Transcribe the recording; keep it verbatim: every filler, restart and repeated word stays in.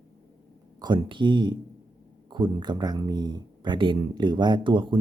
คนที่ คุณกำลังมีประเด็นหรือว่าตัวคุณ